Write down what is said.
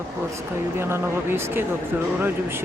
Płocka Juliana Nowowiejskiego, który urodził się